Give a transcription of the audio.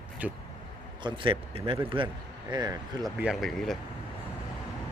จุด คอนเซปต์เห็นไหมเพื่อนๆแหมขึ้นระเบียงไปอย่างนี้เลย